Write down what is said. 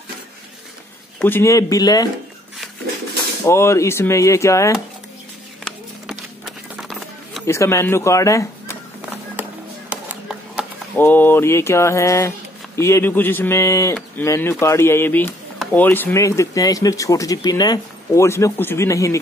कुछ नहीं है, बिल है। और इसमें ये क्या है, इसका मेन्यू कार्ड है। और ये क्या है, ये भी कुछ इसमें मेन्यू कार्ड ही है ये भी। और इसमें देखते हैं, इसमें एक छोटी सी पिन है और इसमें कुछ भी नहीं निकला।